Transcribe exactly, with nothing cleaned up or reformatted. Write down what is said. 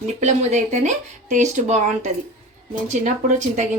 నిప్పుల ముద్ద అయితేనే టేస్ట్ బాగుంటుంది. మేము చిన్నప్పుడు చింతగింజ.